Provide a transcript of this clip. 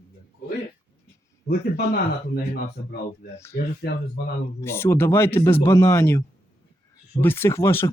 Коли? Коли ти банана там нагинався брав, блядь. Я вже стояв вже з бананом жував. Все, давайте без бананів. Що? Без цих ваших.